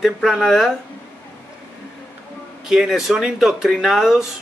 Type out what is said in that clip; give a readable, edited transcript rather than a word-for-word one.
Temprana edad, quienes son indoctrinados.